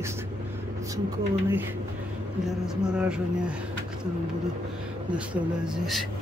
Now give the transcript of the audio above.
Лист оцинкованный для размораживания, который буду доставлять здесь.